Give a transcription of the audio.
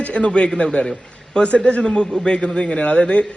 എന്ന് ഉപയോഗിക്കുന്നത് എവിടെ അറിയോ? പെർസെൻറ്റേജ് എന്ന് ഉപയോഗിക്കുന്നത് ഇങ്ങനെയാണ്. അതായത്